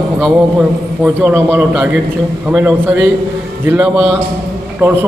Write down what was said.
ગામોમાં પહોંચવાનો અમારો ટાર્ગેટ છે. અમે નવસારી જિલ્લામાં 300.